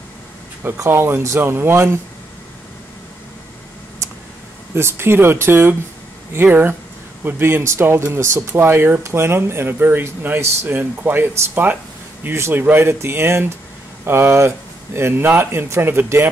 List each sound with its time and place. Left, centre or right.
0.7 s speech: right
4.7 s speech: right